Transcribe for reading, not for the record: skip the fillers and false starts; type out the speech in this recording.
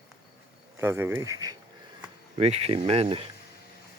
Даже вищий. Вищий мене.